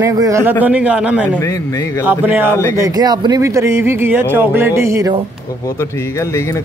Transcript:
कोई गलत तो नहीं कहा ना मैंने? नहीं, गलत। अपने आप को देखे, अपनी भी तारीफ ही की है, चॉकलेटी हीरो। वो तो ठीक है, लेकिन।